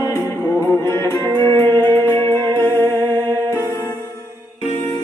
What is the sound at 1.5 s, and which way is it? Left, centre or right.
Music, right.